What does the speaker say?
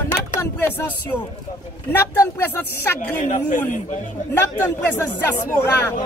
N ap tann prezans yo. N ap tann prezans chak grenn moun. N ap tann prezans dyaspora.